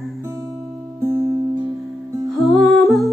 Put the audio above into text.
Home.